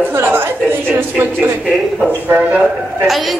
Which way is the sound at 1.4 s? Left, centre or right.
Centre.